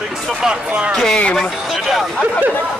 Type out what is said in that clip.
Game.